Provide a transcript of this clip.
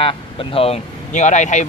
bình thường, nhưng ở đây thay.